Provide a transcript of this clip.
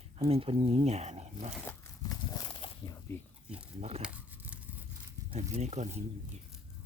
ถ้าเป็นคนนี้หยาเนี่ยเห็นบ่ นี่ครับพี่ นี่เห็นบ่ค่ะ เห็นอยู่ในก้อนหินอีก